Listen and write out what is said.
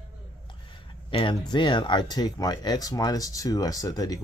And then I take my x minus 2, I set that equal